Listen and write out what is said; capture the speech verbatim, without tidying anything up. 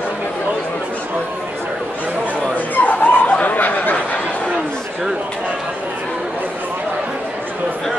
Skirt.